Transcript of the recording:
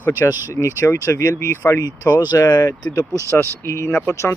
Chociaż niech Cię Ojcze wielbi i chwali to, że Ty dopuszczasz i na początku.